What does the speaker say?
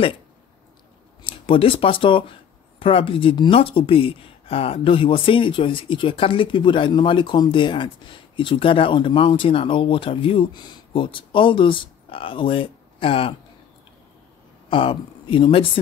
But this pastor probably did not obey, though he was saying it were Catholic people that normally come there and it will gather on the mountain and all what have you. But all those were medicine.